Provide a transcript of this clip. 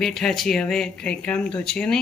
બેઠા છીએ હવે, કંઈ કામ તો છે નહીં.